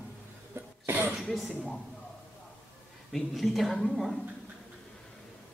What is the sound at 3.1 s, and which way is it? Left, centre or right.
Speech, centre.